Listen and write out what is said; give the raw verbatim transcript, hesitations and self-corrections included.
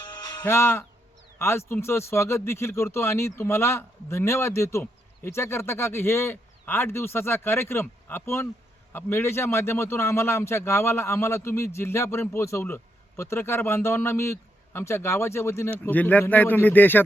ह्या आज तुमचं स्वागत देखील करतो आणि तुम्हाला धन्यवाद देतो. याच्याकरता का की हे आठ दिवसाचा कार्यक्रम आपण आप- मीडियाच्या माध्यमातून आम्हाला, आमच्या गावाला, आम्हाला तुम्ही जिल्ह्यापर्यंत पोहोचवलं. पत्रकार बांधवांना मी आमच्या गावाच्या वतीनं खूप खूप धन्यवाद जिल्ह्यात नाही, तुम्ही देतो. देशात.